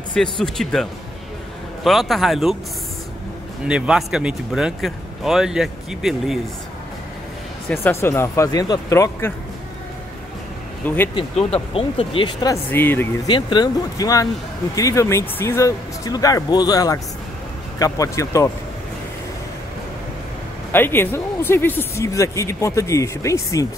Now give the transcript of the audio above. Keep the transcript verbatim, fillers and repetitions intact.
Ser surtidão. Toyota Hilux, nevascamente branca. Olha que beleza. Sensacional. Fazendo a troca do retentor da ponta de eixo traseira, guerreiros. Entrando aqui uma incrivelmente cinza, estilo Garboso. Olha lá, capotinha top. Aí, guerreiros, um serviço simples aqui de ponta de eixo, bem simples.